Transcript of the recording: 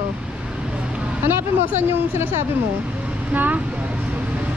Hanapin mo saan yung sinasabi mo. Na?